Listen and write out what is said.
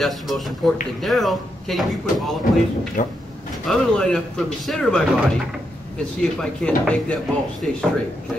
That's the most important thing. Now, Kenny, will you put a ball up, please? Yep. I'm going to line up from the center of my body and see if I can't make that ball stay straight, okay?